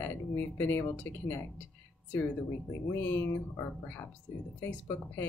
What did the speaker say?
We've been able to connect through the Weekly Wing or perhaps through the Facebook page.